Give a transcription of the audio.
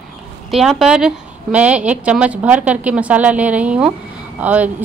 तो यहाँ पर मैं एक चम्मच भर करके मसाला ले रही हूँ और।